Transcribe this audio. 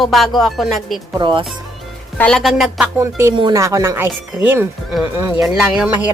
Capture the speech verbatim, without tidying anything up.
Bago ako nag-defrost, talagang nagpakunti muna ako ng ice cream. Mm-mm, yun lang yung mahirap.